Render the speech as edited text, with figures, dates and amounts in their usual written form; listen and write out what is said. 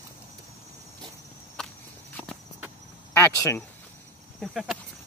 Action.